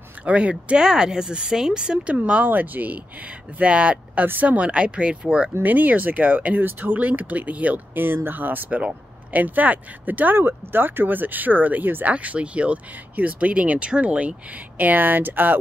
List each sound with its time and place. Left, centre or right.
0.2 s speech: right
0.8 s speech: centre
2.1 s speech: right
2.4 s speech: right; by 5.5 s centre
5.6 s speech: right
7.9 s speech: right
8.6 s speech: right
14.8 s speech: right